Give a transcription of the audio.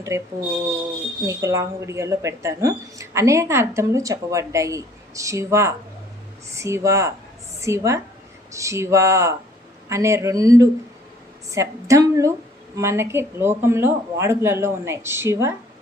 రేపు మీకు లాంగ్ వీడియోలో పెడతాను. అనేక అర్థంలో చెప్పబడ్డాయి. శివ, శివ, శివ, శివ అనే రెండు శబ్దములు మనకి లోకంలో వాడుకలలో ఉన్నాయి. శివ.